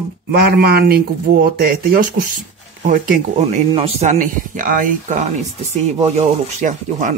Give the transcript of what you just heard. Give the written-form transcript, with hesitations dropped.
Varmaan niin kuin vuoteen, että joskus oikein kun on innoissaan ja aikaa, niin sitten siivoo jouluksi ja.